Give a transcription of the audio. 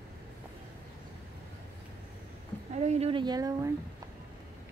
Why don't you do the yellow one?